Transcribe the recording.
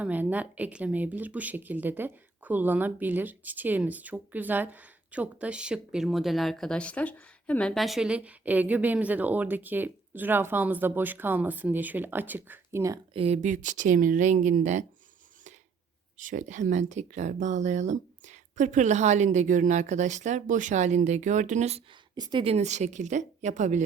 İstemeyenler eklemeyebilir. Bu şekilde de kullanabilir. Çiçeğimiz çok güzel. Çok da şık bir model arkadaşlar. Hemen ben şöyle göbeğimize de oradaki zürafamız da boş kalmasın diye şöyle açık yine büyük çiçeğimin renginde şöyle hemen tekrar bağlayalım. Pırpırlı halinde görün arkadaşlar. Boş halinde gördünüz. İstediğiniz şekilde yapabilirsiniz.